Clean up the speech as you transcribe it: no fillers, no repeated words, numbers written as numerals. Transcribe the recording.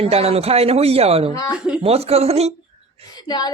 ટાણાનું ખાઈને હુઈ જવાનું, મોજ કરો નહીં.